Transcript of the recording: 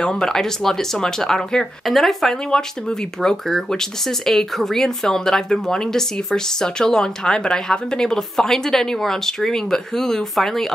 But I just loved it so much that I don't care. And then I finally watched the movie Broker, which this is a Korean film that I've been wanting to see for such a long time, but I haven't been able to find it anywhere on streaming, but Hulu finally